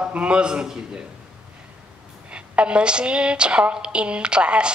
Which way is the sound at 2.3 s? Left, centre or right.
Right.